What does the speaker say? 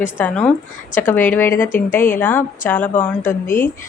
చూపిస్తాను. చక్క వేడివేడిగా తింటే ఇలా చాలా బాగుంటుంది.